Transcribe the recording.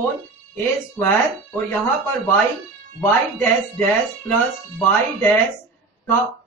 A square और यहां पर y y dash dash plus y dash का।